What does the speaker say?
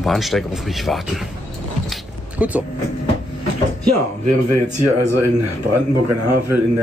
Bahnsteig auf mich warten. Gut so. Ja, und während wir jetzt hier also in Brandenburg an der Havel in